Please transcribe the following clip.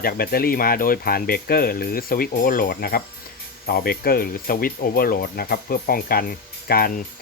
จากแบตเตอรี่มาโดยผ่านเบรกเกอร์หรือสวิตช์ overload นะครับ ต่อเบรกเกอร์หรือสวิตช์ overload นะครับ เพื่อป้องกันการ